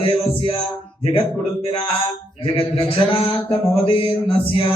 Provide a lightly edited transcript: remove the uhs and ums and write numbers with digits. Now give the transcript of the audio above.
దేవస్య జగత్కుటుంబినః జగద్రక్షణార్థమవతీర్ణస్య.